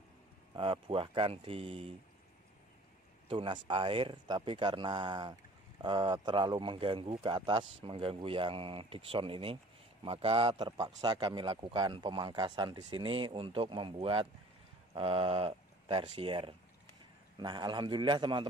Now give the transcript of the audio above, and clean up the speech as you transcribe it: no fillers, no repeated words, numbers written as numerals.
buahkan di tunas air, tapi karena terlalu mengganggu ke atas, mengganggu yang Dixon ini, maka terpaksa kami lakukan pemangkasan di sini untuk membuat tersier. Nah, alhamdulillah teman-teman.